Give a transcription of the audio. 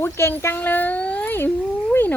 เก่งจังเลยอุ้ย